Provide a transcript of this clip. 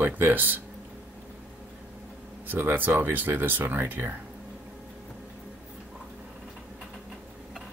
Like this. So that's obviously this one right here.